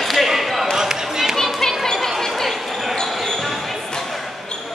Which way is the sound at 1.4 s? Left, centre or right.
Centre.